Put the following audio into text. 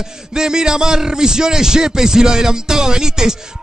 De Miramar Misiones. Yepes y lo adelantaba Benítez.